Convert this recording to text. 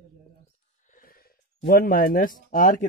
1 minus are.